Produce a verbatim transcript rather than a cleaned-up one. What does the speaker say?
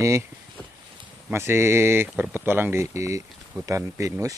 Ini masih berpetualang di hutan pinus.